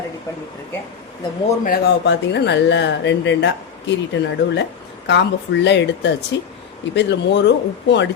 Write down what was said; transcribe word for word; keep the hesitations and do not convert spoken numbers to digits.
Ready பண்ணிகிட்ருக்கேன். இந்த மோர் மிளகாவை பார்த்தீங்கன்னா நல்லா ரெண்டு ரெண்டாக கீறிட்டு நடுவில் காம்பை ஃபுல்லாக எடுத்தாச்சு. இப்போ இதில் மோரும் உப்பும் அடிச்சு.